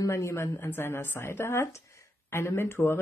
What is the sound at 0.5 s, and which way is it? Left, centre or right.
Speech, left.